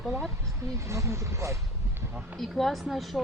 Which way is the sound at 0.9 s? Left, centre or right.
Right.